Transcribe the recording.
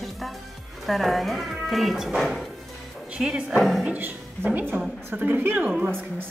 Черта, вторая, третья. Через одну, видишь? Заметила? Сфотографировала глазками.